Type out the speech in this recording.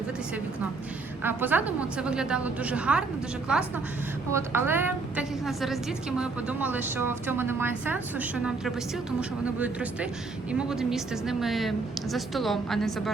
Дивитися в вікно. А по задуму це виглядало дуже гарно, дуже класно. От, але так як у нас зараз дітки, ми подумали, що в цьому немає сенсу, що нам треба стіл, тому що вони будуть рости, і ми будемо їсти з ними за столом, а не за.